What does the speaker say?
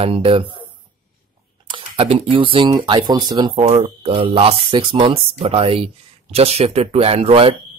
And I've been using iPhone 7 for last 6 months, but I just shifted to Android.